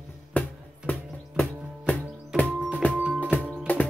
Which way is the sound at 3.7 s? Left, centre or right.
Left.